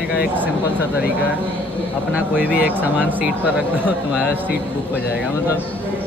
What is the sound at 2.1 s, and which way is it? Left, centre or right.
Speech, centre.